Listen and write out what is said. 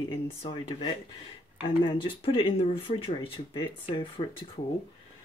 Inside of it, and then just put it in the refrigerator a bit so for it to cool.